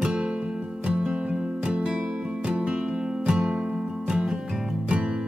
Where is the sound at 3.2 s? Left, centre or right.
Centre.